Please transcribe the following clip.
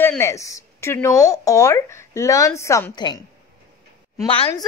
Eagerness to know or learn something.